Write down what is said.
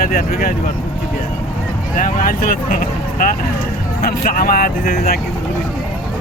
দিয়া ঢুকাই দিবার ফুটকি দিয়া। তাই আমরা আলছিল তো আমার হাতে যা কিছু বলিস।